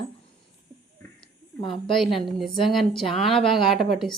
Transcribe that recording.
మా అబ్బాయి నన్ను నిజంగా చాలా బాగా ఆట పట్టిస్తాడు.